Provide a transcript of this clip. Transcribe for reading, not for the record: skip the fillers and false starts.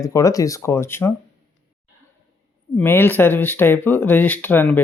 కూడా తీసుకోవచ్చు. Mail service type register అని.